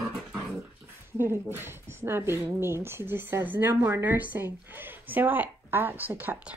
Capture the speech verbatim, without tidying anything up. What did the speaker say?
She's not being mean. She just says, no more nursing. So I, I actually kept